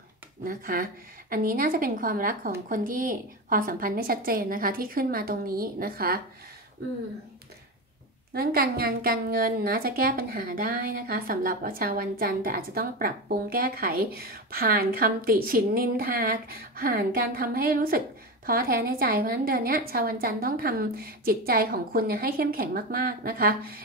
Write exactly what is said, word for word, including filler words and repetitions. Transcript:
นะคะ อันนี้น่าจะเป็นความรักของคนที่ความสัมพันธ์ไม่ชัดเจนนะคะ ที่ขึ้นมาตรงนี้นะคะ อืม เรื่องการงานการเงินนะจะแก้ปัญหาได้นะคะสำหรับชาววันจันทร์แต่อาจจะต้องปรับปรุงแก้ไขผ่านคำติฉินนินทา ผ่านการทำให้รู้สึกท้อแท้ในใจ เพราะฉะนั้นเดือนนี้ชาววันจันทร์ต้องทำจิตใจของคุณเนี่ยให้เข้มแข็งมากๆนะคะ